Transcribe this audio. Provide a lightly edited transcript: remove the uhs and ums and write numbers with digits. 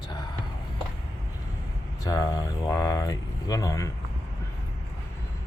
자, 와, 이거는.